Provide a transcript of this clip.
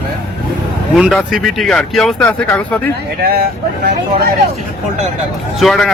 Honda CB trigger, কি অবস্থা আছে কাগজপাতি? এটা চুয়াডাঙ্গা রেজিস্ট্রেশন, ফুল টাকার কাগজ। চুয়াডাঙ্গা।